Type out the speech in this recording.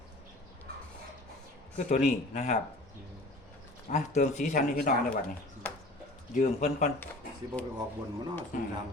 คือตัวนี้นะครับ อ่ะเติมสีสันให้พี่น้องเลยบัดนี้ ยืมเพิ่นก่อน สิบ่ไปออกบนมาเนาะ03